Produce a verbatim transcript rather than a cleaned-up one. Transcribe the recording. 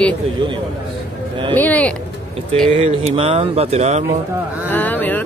Miren. Este es el He-Man Battle Armor. Ah, mira.